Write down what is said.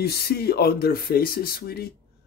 You see on their faces, sweetie?